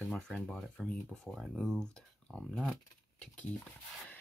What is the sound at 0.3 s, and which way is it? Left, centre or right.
Speech, centre.